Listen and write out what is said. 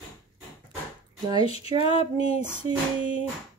Nice job, Neesie.